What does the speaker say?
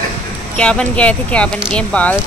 क्या बन के आए थे, क्या बन गए बाल।